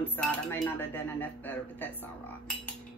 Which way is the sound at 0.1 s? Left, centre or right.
Centre.